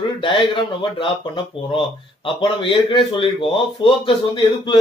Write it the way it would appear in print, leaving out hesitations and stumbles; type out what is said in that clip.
Diagram நம்ம draw பண்ண போறோம். அப்ப நம்ம ஏற்கனவே சொல்லியிருக்கோம், ஃபோக்கஸ் வந்து எதுக்குள்ள